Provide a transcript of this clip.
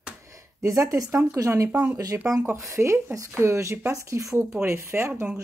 Des attestampes que j'ai pas encore fait parce que j'ai pas ce qu'il faut pour les faire. Donc